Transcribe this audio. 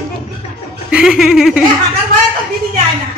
হাঁটার ভয়ে তো দিদি যায় না।